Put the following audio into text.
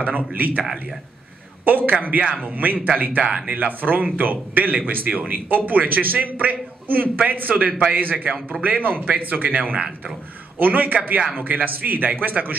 L'Italia. O cambiamo mentalità nell'affronto delle questioni, oppure c'è sempre un pezzo del paese che ha un problema, un pezzo che ne ha un altro. O noi capiamo che la sfida, e questa